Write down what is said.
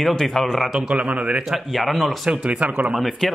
He utilizado el ratón con la mano derecha y ahora no lo sé utilizar con la mano izquierda.